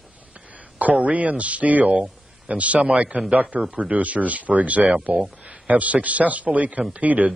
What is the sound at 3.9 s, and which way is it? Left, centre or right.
A man's voice, right.